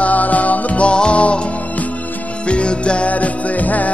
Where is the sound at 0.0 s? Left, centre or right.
Left.